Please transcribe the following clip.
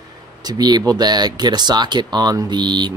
to be able to get a socket on the